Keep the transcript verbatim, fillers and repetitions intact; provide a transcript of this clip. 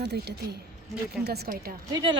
দুইটাতে। গাছ কয়টা? দুইটা।